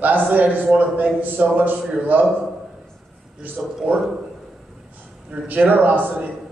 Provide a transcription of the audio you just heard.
Lastly, I just want to thank you so much for your love, your support, your generosity.